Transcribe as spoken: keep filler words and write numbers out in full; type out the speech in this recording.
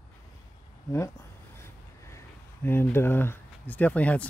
Yeah. And uh, he's definitely had some.